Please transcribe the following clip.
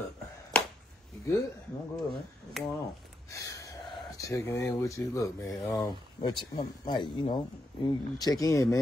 You good? I'm good, man. What's going on? Checking in with you. Look, man. But Mike, you know, you check in, man.